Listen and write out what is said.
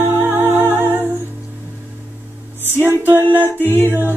Siento el latido.